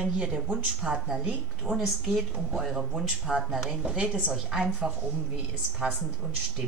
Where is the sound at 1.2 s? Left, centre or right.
Centre.